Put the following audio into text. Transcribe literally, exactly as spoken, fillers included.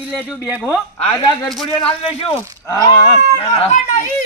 લેજો બેગ હો. આજા ગરગુડિયા નાલ લેશું. હા હા. નહીં.